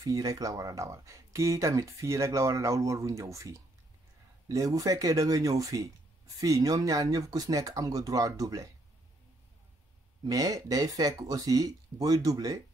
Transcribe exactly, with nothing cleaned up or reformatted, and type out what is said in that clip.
Fii rek la war a dawal. Kii tamit fii rek la war a dawal, warul ñëw fii. Léegi bu fekkee da nga ñëw fii, fii ñoom ñaar ñëpp ku si nekk am nga droit doubler, mais day fekk aussi booy doubler.